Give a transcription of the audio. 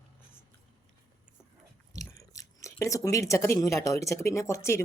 പിന്നെ സുക്കുമ്പി ഇടിച്ചക്ക തിന്നൂല കേട്ടോ. ഇടിച്ചക്ക പിന്നെ കുറച്ച് എരിവ്.